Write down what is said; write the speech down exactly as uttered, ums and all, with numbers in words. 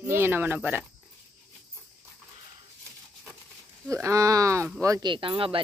நீ என்ன பண்ண போற? ஆ ஓகே, கங்காபாரி.